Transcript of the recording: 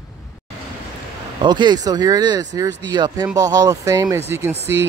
Okay, so here it is. Here's the Pinball Hall of Fame. As you can see,